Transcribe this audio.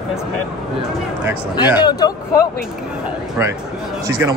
This bit. Yeah. Excellent. I know, don't quote me. God. Right. She's going to